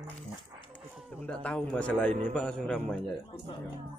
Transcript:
Tapi tidak tahu masalah ini, Pak, langsung ramai ya.